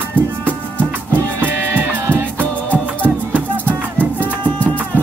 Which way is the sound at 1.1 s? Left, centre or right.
Right.